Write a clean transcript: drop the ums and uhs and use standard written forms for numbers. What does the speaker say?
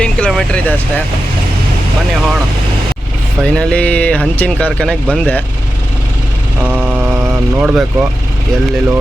15 kilometre ಇದೆ ಅಷ್ಟೇ. ಬನ್ನಿ ಹೋಗೋಣ. ಫೈನಲಿ ಹಂಚಿನ ಕಾರ್ಖಾನೆಗೆ ಬಂದೆ. ನೋಡಬೇಕು ಎಲ್ಲಿ.